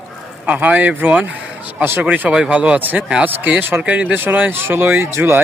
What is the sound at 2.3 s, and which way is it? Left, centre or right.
Speech, centre.